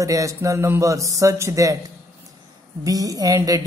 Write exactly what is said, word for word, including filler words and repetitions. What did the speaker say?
Rational number such that b and.